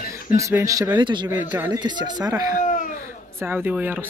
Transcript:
بالنسبة للشباب تعجبني كاع على تسع صراحة. ساعة ودي ويا.